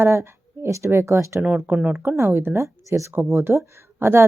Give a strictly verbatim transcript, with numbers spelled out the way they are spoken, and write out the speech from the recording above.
ಖಾರ ಎಷ್ಟು ಬೇಕೋ ಅಷ್ಟು ನೋಡ್ಕೊಂಡು ನೋಡ್ಕೊಂಡು ನಾವು ಇದನ್ನು ಸೇರಿಸ್ಕೋಬೋದು. ಅದಾದ.